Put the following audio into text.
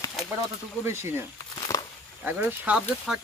একবার অতটুকু বেশি না, একবারে সাপ যে থাকে।